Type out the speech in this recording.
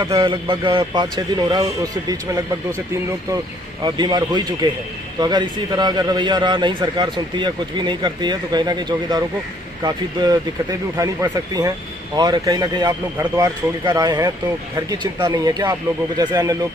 लगभग 5-6 दिन हो रहा है, उस बीच में लगभग 2 से 3 लोग तो बीमार हो ही चुके हैं। तो अगर इसी तरह अगर रवैया रहा, नहीं सरकार सुनती है, कुछ भी नहीं करती है, तो कहीं ना कहीं चौकीदारों को काफ़ी दिक्कतें भी उठानी पड़ सकती हैं। और कहीं ना कहीं आप लोग घर द्वार छोड़ कर आए हैं तो घर की चिंता नहीं है क्या आप लोगों को? जैसे अन्य लोग।